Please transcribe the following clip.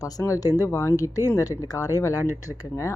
பசங்கள்ட்டேருந்து வாங்கிட்டு இந்த 2 காரையும் விளையாண்டுட்டு இருக்குங்க.